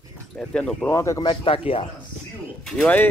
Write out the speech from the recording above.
Metendo bronca, como é que tá aqui, ó? Viu aí?